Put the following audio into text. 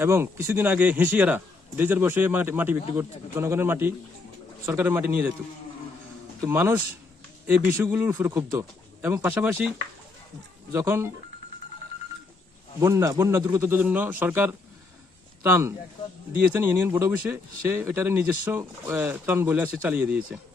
এবং কিছুদিন আগে হেঁসিয়ারা ড্রেজার বসে মাটি বিক্রি করতে, জনগণের মাটি, সরকারের মাটি নিয়ে যেত। তো মানুষ এই বিষয়গুলোর উপর ক্ষুব্ধ। এবং পাশাপাশি যখন বন্যা দুর্গতদের জন্য সরকার ত্রাণ দিয়েছেন ইউনিয়ন বোর্ড অফিসে, সে এটার নিজস্ব ত্রাণ বলে সে চালিয়ে দিয়েছে।